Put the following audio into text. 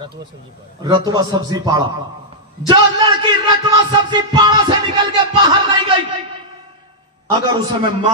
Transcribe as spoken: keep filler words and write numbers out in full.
रतवा सब्जी पाड़ा। जो लड़की रतवा सब्जी पाड़ा से निकल के बाहर नहीं गई, अगर उस समय।